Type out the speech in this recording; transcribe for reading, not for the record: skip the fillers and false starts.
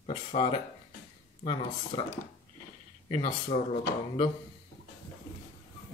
Per fare il nostro orlo tondo.